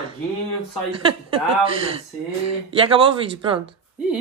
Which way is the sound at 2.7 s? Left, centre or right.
Centre.